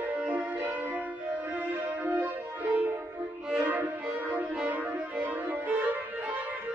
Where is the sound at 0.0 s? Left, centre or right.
Centre.